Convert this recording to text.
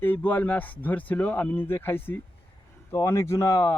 এই বোয়াল মাছ ধরছিল, আমি নিজে খাইছি। তো অনেকজনা।